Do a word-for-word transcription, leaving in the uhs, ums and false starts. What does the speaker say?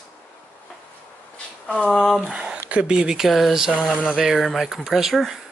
Um, could be because I don't have enough air in my compressor.